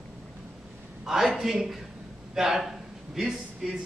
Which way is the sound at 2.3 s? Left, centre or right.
Centre.